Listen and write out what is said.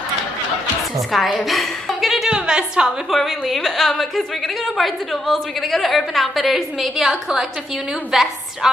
Subscribe. I'm gonna do a vest haul before we leave because we're gonna go to Barnes & Nobles, we're gonna go to Urban Outfitters. Maybe I'll collect a few new vests.